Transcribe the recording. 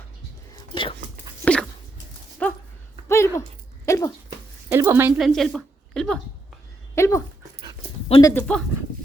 పో పో, వెళ్ళిపో వెళ్ళిపో వెళ్ళిపో, మా ఇంట్లో నుంచి వెళ్ళిపో వెళ్ళిపో వెళ్ళిపో, ఉండొద్దు పో.